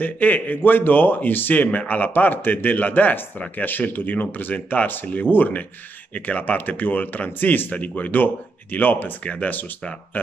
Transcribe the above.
E Guaidó, insieme alla parte della destra che ha scelto di non presentarsi alle urne e che è la parte più oltranzista di Guaidó e di Lopez, che adesso sta